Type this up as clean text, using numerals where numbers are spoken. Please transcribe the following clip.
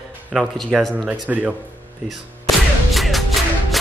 And I'll catch you guys in the next video. Peace.